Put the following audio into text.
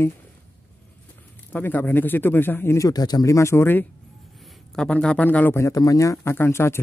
Tapi nggak berani ke situ pemirsa. Ini sudah jam 5 sore. Kapan-kapan kalau banyak temannya akan saya.